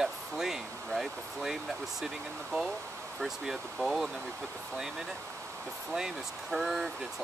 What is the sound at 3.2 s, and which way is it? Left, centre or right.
Speech, centre.